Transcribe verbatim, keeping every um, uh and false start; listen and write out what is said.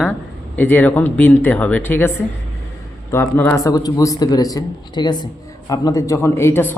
এই যে এরকম বিনতে হবে, ঠিক আছে? তো আপনারা আশা করছি বুঝতে পেরেছেন, ঠিক আছে? আপনাদের যখন এইটা।